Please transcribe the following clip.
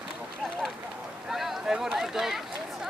Wij worden gedoopt.